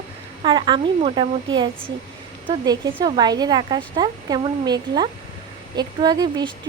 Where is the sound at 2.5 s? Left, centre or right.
Centre.